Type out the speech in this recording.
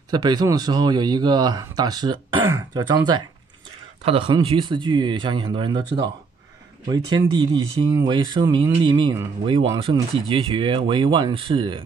在北宋的时候，有一个大师叫张载，他的横渠四句，相信很多人都知道：为天地立心，为生民立命，为往圣继绝学，为万世。